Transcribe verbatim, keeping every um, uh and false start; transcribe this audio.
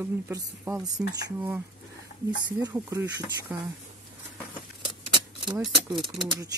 Чтобы не просыпалось ничего. И сверху крышечка. Пластиковая кружечка.